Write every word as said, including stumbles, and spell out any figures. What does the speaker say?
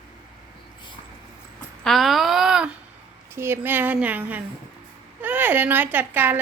เอา ทีบแม่หันยังหัน เอ้ยเดี๋ยวน้อยจัดการ.